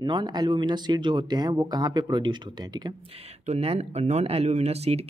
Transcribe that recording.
Non albuminous seed जो होते हैं वो कहाँ पे प्रोड्यूस्ड होते हैं, ठीक है। तो non albuminous seed.